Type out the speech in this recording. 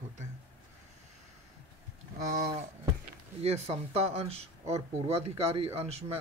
होते हैं। ये समता अंश और पूर्वाधिकारी अंश में